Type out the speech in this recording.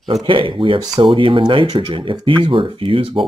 Okay, we have sodium and nitrogen. If these were to fuse, what